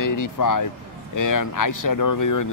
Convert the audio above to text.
85. And I said earlier in